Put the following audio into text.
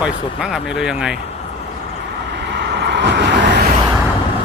ค่อยสุดมั้งครับนี่หรือยังไง